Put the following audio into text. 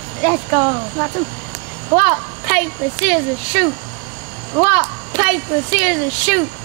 Let's go. Rock, paper, scissors, shoot. Rock, paper, scissors, shoot.